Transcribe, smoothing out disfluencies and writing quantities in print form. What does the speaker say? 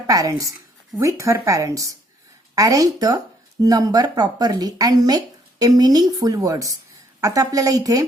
Parents, with her parents. Arrange the number properly and make a meaningful words. आता आपल्याला इथे